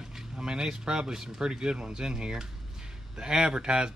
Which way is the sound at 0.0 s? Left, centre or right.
Centre.